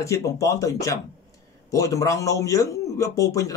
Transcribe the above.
ជាតិបំប៉នទៅចិញ្ចឹម ព្រោះតម្រងនោមយើងវាពោពេញ។